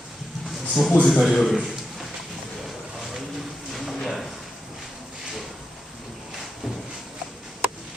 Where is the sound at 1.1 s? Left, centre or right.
Centre.